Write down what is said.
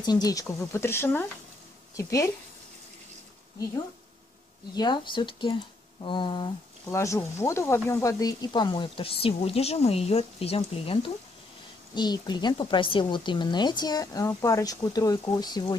Индейочка выпотрошена. Теперь ее я все-таки положу в воду, в объем воды и помою, потому что сегодня же мы ее отвезем клиенту. И клиент попросил вот именно эти парочку, тройку сегодня.